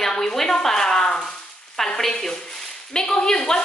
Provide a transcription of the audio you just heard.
Muy buena para el precio. Me he cogido igual.